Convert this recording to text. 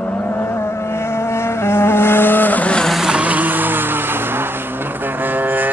(no speech)